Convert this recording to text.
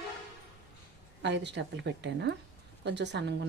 5 స్టెప్పులు పెట్టాను. కొంచెం సన్నంగా.